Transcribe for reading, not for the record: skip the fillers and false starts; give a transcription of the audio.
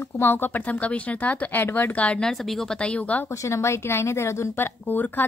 कुमाऊं का प्रथम कमिश्नर था तो एडवर्ड गार्डनर, सभी को पता ही होगा। क्वेश्चन नंबर 89 है, देहरादून पर गोरखा